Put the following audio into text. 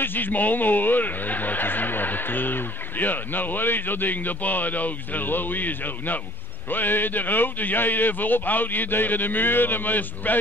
Russisch man, hoor. Nee, maar het is nu amateur. Ja, nou, waar is dat ding, de paardenhoofdstel? Oh, hier zo. Nou, de Groot, als jij even ophoudt hier tegen de muur, dan maar.